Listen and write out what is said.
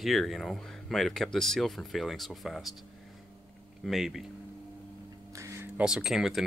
Here, you know, might have kept this seal from failing so fast. Maybe. It also came with the